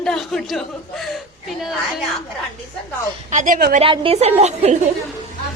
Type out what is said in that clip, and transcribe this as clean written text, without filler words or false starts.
ഉണ്ടാവും കേട്ടോ. പിന്നെ അതെ മാമ, 2 ദിവസം ഉണ്ടാവുള്ളൂ.